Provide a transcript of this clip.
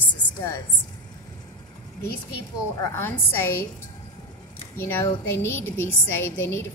Does. These people are unsaved. You know, they need to be saved. They need to